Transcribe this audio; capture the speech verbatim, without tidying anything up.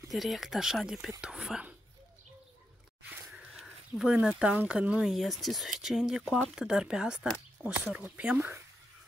Direct așa de pe tufă. Vânăta încă nu este suficient de coaptă, dar pe asta o să rupem.